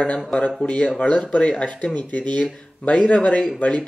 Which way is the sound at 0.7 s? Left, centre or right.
Left.